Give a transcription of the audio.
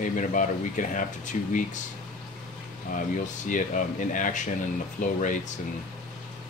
Maybe in about a week and a half to 2 weeks, you'll see it in action and the flow rates and.